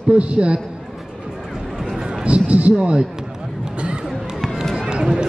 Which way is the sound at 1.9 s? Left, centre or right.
Centre.